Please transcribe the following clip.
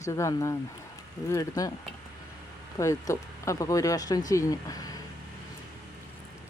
തന്നതാണ്. ഇത് ഇവിടുന്ന് പഴുത്തു. അപ്പോൾ ഒരു കഷ്ണം ചീഞ്ഞു.